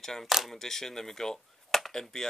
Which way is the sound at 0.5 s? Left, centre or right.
Centre.